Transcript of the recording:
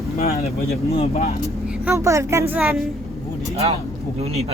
มาแล้วบ่อยากเมื่อบ้าน เฮาเปิดกันสั่น ผู้ดี อ้าว อยู่นี่